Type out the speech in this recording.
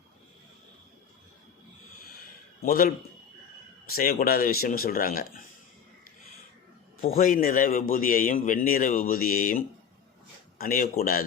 முதல் செய்யக்கூடாத விஷயம்னு சொல்கிறாங்க. புகை நிற விபூதியையும் வெண்ணிற விபூதியையும் அணியக்கூடாது.